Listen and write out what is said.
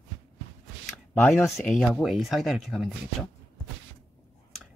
마이너스 A하고 A 사이다 이렇게 가면 되겠죠.